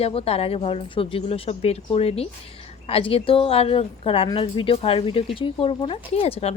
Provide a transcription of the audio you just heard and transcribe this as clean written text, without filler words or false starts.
যাবো, তার আগে ভাবলাম সবজিগুলো সব বের করে নিই। আজকে তো আর রান্নার ভিডিও, খাওয়ার ভিডিও কিছুই করবো না, ঠিক আছে, কারণ।